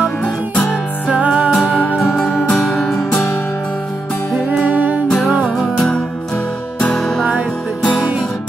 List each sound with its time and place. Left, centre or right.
1.0 s music: right
2.8 s music: centre
4.6 s music: right
5.8 s music: centre